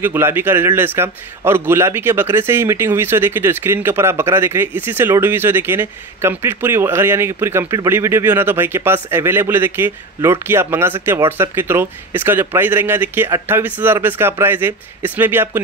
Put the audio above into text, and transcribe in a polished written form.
गुलाबी का रिजल्ट है इसका, और गुलाबी के बकरे से ही मीटिंग हुई। सो देखिए जो स्क्रीन के ऊपर आप बकरा देख रहे हैं इसी से लोड हुई। सो देखिए ने कंप्लीट पूरी अगर यानी कि पूरी कंप्लीट बड़ी वीडियो भी होना तो भाई के पास अवेलेबल है। देखिए लोड की आप मंगा सकते हैं व्हाट्सएप के थ्रू। इसका जो प्राइस रहेगा देखिए 28,000 रुपये इसका प्राइस है। इसमें भी आपको।